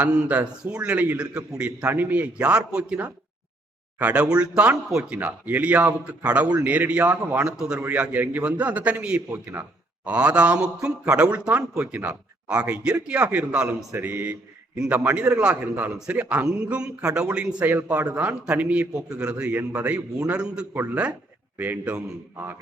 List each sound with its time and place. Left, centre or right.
0.0 s a man's voice: centre
5.1 s a man's voice: right
13.9 s speech: right
14.8 s a man's voice: centre
17.7 s a man's voice: right